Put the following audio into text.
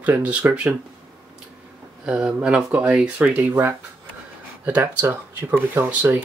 Put it in the description. And I've got a 3DWrap adapter, which you probably can't see.